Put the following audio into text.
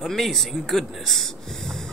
Amazing goodness.